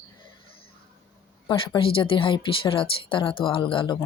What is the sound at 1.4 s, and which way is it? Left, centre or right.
Speech, left.